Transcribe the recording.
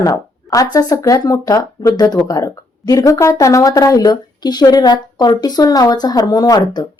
तणाव आजचा सगळ्यात मोठा वृद्धत्वकारक. दीर्घकाळ तणावात राहिलं की शरीरात कॉर्टिसोल नावाचं हार्मोन वाढतं.